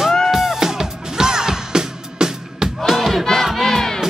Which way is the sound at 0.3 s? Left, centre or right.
Centre.